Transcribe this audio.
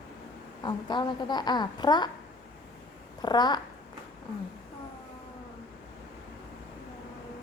เอาเก้าแล้วก็ได้ พระ พระ